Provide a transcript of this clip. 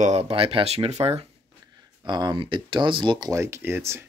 The bypass humidifier. It does look like it's